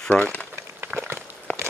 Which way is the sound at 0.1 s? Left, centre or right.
Centre.